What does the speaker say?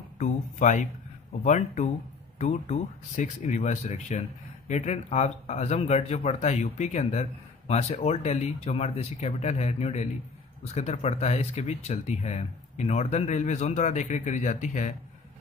2512226 in reverse direction. ये train Azamgarh जो पड़ता है यूपी के अंदर, वहाँ से ओल्ड दिल्ली जो हमारे देश की कैपिटल है न्यू दिल्ली, उसके अंदर पड़ता है, इसके बीच चलती है। ये northern railway zone द्वारा देखरेख करी जाती है।